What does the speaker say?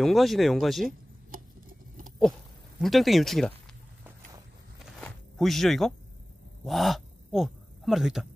연가시네, 연가시. 물땡땡이 유충이다. 보이시죠 이거? 와, 한 마리 더 있다.